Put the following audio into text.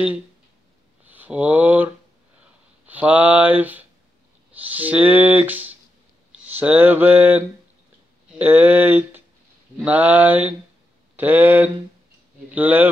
4, 5, 6, 7, 8, 9, 10, 11.